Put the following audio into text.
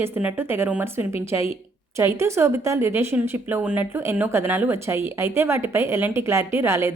చేస్తున్నట్టు తెగ రూమర్స్ వినిపించాయి. చైతు శోభిత రిలేషన్షిప్లో ఉన్నట్లు ఎన్నో కథనాలు వచ్చాయి. అయితే వాటిపై ఎలాంటి క్లారిటీ రాలేదు.